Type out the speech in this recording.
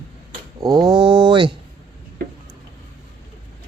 โอ้ย